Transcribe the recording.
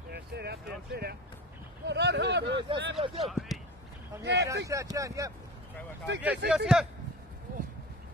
Yeah, sit out, sit out. Well done, yes, yeah, yep. Yes.